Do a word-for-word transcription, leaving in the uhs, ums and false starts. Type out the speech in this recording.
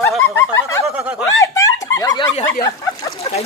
เดี๋ยวเดี๋ยวเดี๋ยวเดี๋ยวใจ